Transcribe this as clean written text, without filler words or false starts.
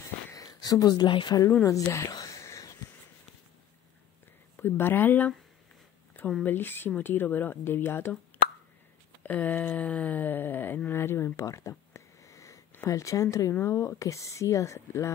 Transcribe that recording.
Szoboszlai fa l'1-0. Poi Barella fa un bellissimo tiro però deviato. E non arriva in porta. Poi al centro di nuovo che sia la.